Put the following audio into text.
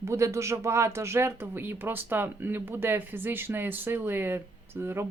Буде дуже багато жертв і просто не буде фізичної сили.